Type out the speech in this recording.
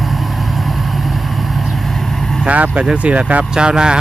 ครับก็จังซี่แหละครับชาวนา